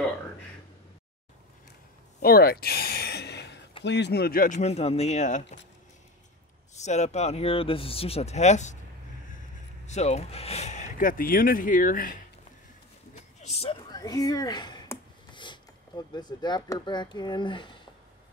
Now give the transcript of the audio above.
Charge. All right, please no judgment on the setup out here. This is just a test. So, got the unit here. Just set it right here. Plug this adapter back in.